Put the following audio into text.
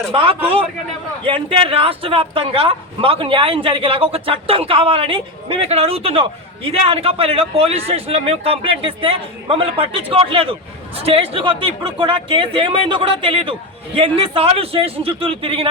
మాకు అంటే రాష్ట్ర వ్యాప్తంగా మాకు న్యాయం జరిగేలాగా ఒక చట్టం కావాలని మేము ఇక్కడ అడుగుతున్నాం. ఇదే అనకాపల్లిలో పోలీస్ స్టేషన్ లో మేము కంప్లైంట్ ఇస్తే మమ్మల్ని పట్టించుకోవట్లేదు. స్టేషన్కి వస్తే ఇప్పుడు కూడా కేసు ఏమైందో కూడా తెలియదు. ఎన్నిసార్లు స్టేషన్ చుట్టూరు తిరిగినా.